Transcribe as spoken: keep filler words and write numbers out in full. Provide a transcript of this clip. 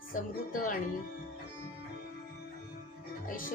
समृद्ध आणि ऐश्वर्य.